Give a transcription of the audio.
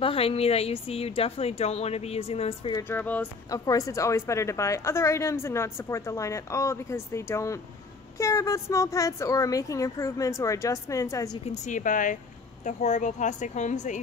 Behind me that you see, you definitely don't want to be using those for your gerbils. Of course, it's always better to buy other items and not support the line at all because they don't care about small pets or making improvements or adjustments, as you can see by the horrible plastic homes that you